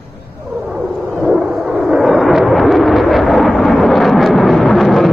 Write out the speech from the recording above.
(no speech)